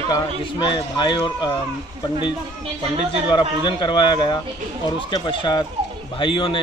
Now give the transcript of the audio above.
का, जिसमें भाई और पंडित जी द्वारा पूजन करवाया गया और उसके पश्चात भाइयों ने।